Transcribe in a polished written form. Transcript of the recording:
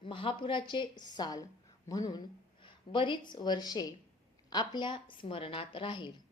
महापुराचे साल म्हणून बरीच वर्षे आपल्या स्मरणात राहील.